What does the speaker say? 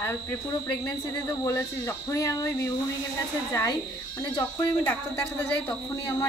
আর পুরো প্রেগনেন্সিতে তো বলেছি, যখনই আমি ওই বিভূমিকের কাছে যাই, মানে যখনই আমি ডাক্তার দেখাতে যাই তখনই আমার।